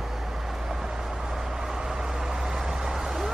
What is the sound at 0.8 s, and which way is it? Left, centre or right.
Vehicle, centre.